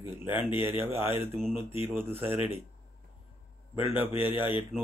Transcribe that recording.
Land ஏரியாவே 1320 சதுரடி, build up area 800.